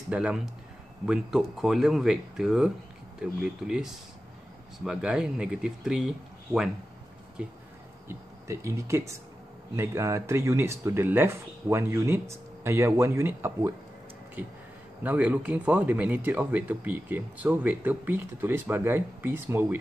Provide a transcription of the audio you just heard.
Dalam bentuk column vector, kita boleh tulis sebagai negative 3, 1. Okay. It indicates 3 units to the left, 1 unit, yeah, 1 unit upward. Okay. Now we are looking for the magnitude of vector P. Okay. So vector P kita tulis sebagai P small wave.